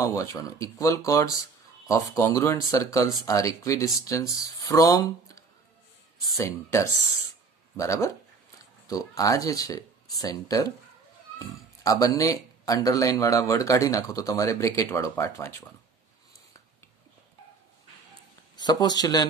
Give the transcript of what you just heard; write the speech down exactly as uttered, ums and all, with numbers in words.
વાંચવાનું. Equal chords of congruent circles are equidistance from centers, બરાબર? તો આ જે છે સેન્ટર, આ બંને અંડરલાઈન વાળા વર્ડ કાઢી નાખો તો તમારે બ્રેકેટ વાળો પાર્ટ વાંચવાનો. Suppose children.